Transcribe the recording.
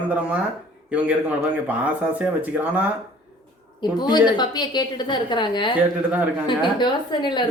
நிரந்தரமா இவங்க இருக்க மாட்டாங்க. இப்போ ஆசை ஆசையாக வச்சுக்கிறோம். ஆனால் இப்போ இந்த பப்பியை கேட்டுட்டு தான் இருக்கிறாங்க. கேட்டுட்டு தான் இருக்காங்க. யோசனையில.